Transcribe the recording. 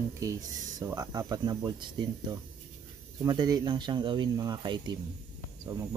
Case. So apat na bolts din to. So madali lang siyang gawin mga kaitim. So